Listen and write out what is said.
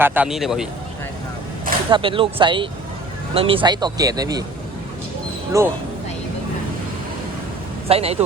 คาตามนี้เลยป่ะพี่ ใช่ครับ ถ้าเป็นลูกไซส์มันมีไซส์ต่อเกรดไหมพี่ ลูก ไซส์ไหนถูก